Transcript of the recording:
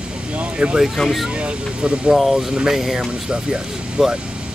Everybody comes for the brawls and the mayhem and stuff, yes. But